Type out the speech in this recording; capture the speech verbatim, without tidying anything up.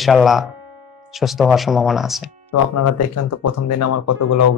ইনশাল্লাহ সুস্থ হওয়ার সম্ভাবনা আছে। তো আপনারা দেখলেন তো প্রথম দিন আমার কতগুলো।